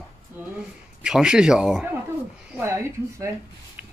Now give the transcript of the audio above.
嗯。尝试一下啊。我要有煮饭。